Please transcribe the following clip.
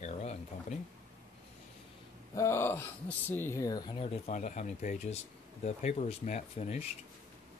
Era and Company. Let's see here. I never did find out how many pages. The paper is matte finished.